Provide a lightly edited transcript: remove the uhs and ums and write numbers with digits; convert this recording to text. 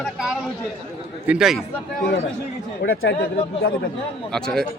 তিনটাই? ওটা চাইতে দুটা দুটা। আচ্ছা।